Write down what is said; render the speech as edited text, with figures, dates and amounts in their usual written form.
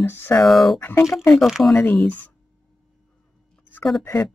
So I think I'm going to go for one of these. It's got the purple.